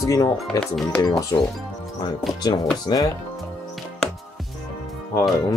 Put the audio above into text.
次のやつも見てみましょう。はい、こっちの方ですね。はい、